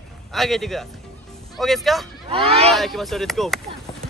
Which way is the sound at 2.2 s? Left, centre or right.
Centre.